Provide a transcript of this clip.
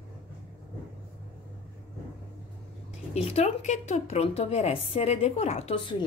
Il tronchetto è pronto per essere decorato sui